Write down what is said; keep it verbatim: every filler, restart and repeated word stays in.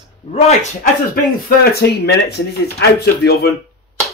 Right, it has been thirteen minutes and it is out of the oven.